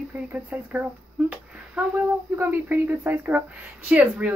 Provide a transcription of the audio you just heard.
Pretty good sized girl. Huh, Willow? You gonna be a pretty good sized girl? She has really